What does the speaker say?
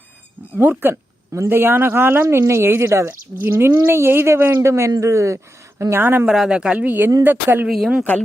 மூர்க்கன் முந்தையான காலம் நின்னை எய்திடாத, நின்னை எய்த வேண்டும் என்று ஞானம் பெறாத கல்வி எந்த கல்வியும்.